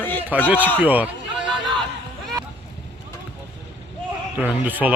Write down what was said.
Taca çıkıyor. Döndü sola.